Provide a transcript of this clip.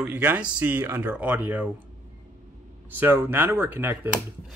You guys see under audio. So now that we're connected,